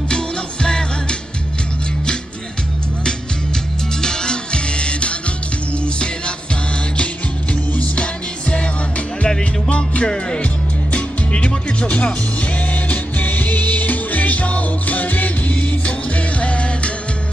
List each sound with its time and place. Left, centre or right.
0.1 s music: left
4.0 s music: centre
7.7 s music: left